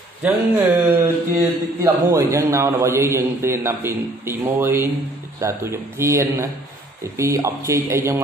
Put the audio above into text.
អញ្ចឹងជាទី11អញ្ចឹង noun របស់យើងយើងរៀនតាំងពីទី1ដែលតួជាប្រធានណាទី2 object អីចឹង។